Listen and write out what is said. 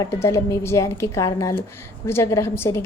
పట్టుదల మీ విజయానికి కారణాలు. కుజగ్రహం శని.